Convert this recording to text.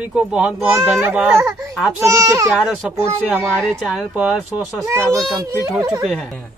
को बहुत बहुत धन्यवाद। आप सभी के प्यार और सपोर्ट से हमारे चैनल पर 100 सब्सक्राइबर कंप्लीट हो चुके हैं।